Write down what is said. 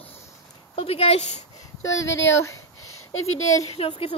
Hope you guys enjoyed the video. If you did, don't forget to